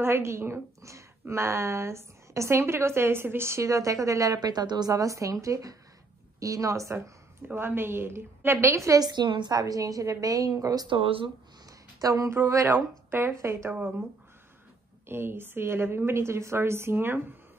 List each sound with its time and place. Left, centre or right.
0.0 s a woman's voice: right
7.4 s a woman's voice: right
9.0 s a woman's voice: right
10.9 s speech: right
12.0 s a woman's voice: right
12.4 s a woman's voice: right
15.0 s a woman's voice: right